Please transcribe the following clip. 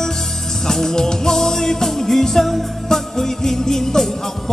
愁和哀，風雨霜，不會天天都透。